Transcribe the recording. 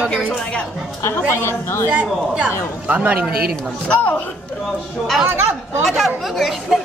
Okay, which one I got? I hope I get none. Set, go. I'm not even eating them. So. Oh! I got boogers.